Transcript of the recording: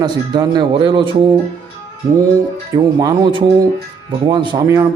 સિદ્ધાંતને વરેલો છું. હું એવું માનું છું, ભગવાન સ્વામિનારાયણ.